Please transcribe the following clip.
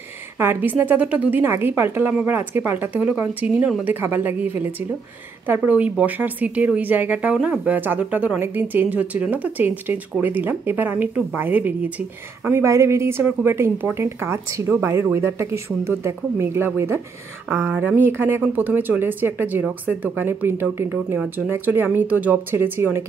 আর বিছনা চাদরটা দুদিন আগেই পাল্টালাম, আবার আজকে পাল্টাতে হলো, কারণ চিনি না ওর মধ্যে খাবার লাগিয়ে ফেলেছিল। তারপরে ওই বসার সিটের ওই জায়গাটাও না চাদর টাদর অনেকদিন চেঞ্জ হচ্ছিল না, তো চেঞ্জ টেঞ্জ করে দিলাম। এবার আমি একটু বাইরে বেরিয়েছি। আমার খুব একটা ইম্পর্টেন্ট কাজ ছিল। বাইরের ওয়েদারটা কি সুন্দর দেখো, মেঘলা ওয়েদার। আর আমি এখানে এখন প্রথমে চলে এসেছি একটা জেরক্সের দোকানে প্রিন্ট আউট টিন্ট আউট নেওয়ার জন্য। অ্যাকচুয়ালি আমি তো জব ছেড়েছি, অনেকে।